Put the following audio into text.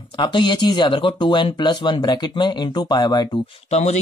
आप तो ये चीज याद रखो, 2n plus 1 bracket में into pi by 2। तो अब मुझे।